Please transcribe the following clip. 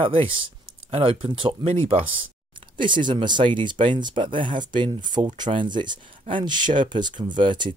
This, an open top minibus. This is a Mercedes-Benz, but there have been Ford Transits and Sherpas converted.